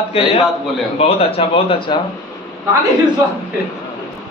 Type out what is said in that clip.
सही बात बोले हो। बहुत अच्छा, बहुत अच्छा। ताली इस बात पे।